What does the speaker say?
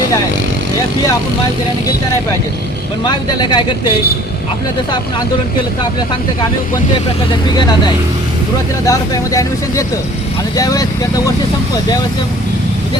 आहे. या फी आपण महाविद्यालयाने घेतल्या नाही पाहिजेत. पण महाविद्यालय काय करते, आपलं जसं आपण आंदोलन केलं तर आपल्याला सांगतं की आम्ही कोणत्याही प्रकारच्या फी घेणार नाही. सुरुवातीला 10 रुपयामध्ये ॲडमिशन देतं आणि ज्यावेळेस त्याचं वर्ष संपत, ज्यावेळेस ते.